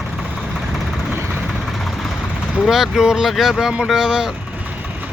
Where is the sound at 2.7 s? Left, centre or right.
Centre.